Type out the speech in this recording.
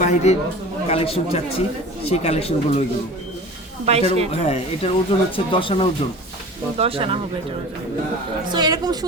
বাইরের কালেকশন চাচ্ছি, সেই কালেকশনগুলো এগুলো। 22 ক্যারেট। হ্যাঁ, এটার ওজন হচ্ছে 10 আনা ওজন। 10 আনা হবে এটার ওজন। সো এরকম।